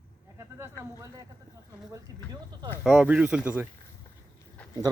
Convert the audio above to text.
একাতে যাস না, মোবাইলটা একাতে যাস না, মোবাইল কি ভিডিও করতেছ? হ্যাঁ, ভিডিও চলতেছে।